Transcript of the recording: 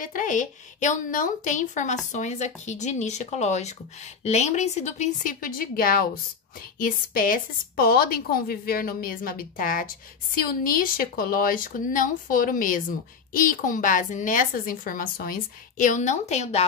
Letra E, eu não tenho informações aqui de nicho ecológico. Lembrem-se do princípio de Gauss. Espécies podem conviver no mesmo habitat se o nicho ecológico não for o mesmo. E com base nessas informações, eu não tenho